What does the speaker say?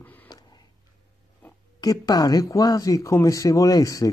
che pare quasi come se volesse